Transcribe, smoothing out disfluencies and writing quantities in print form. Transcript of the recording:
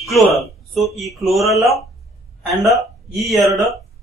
ಕ್ಲೋರಲ್. So ಈ ಕ್ಲೋರಲ್ and ಈ ಎರಡು.